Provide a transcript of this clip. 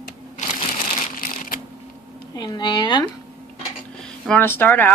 And then you want to start out.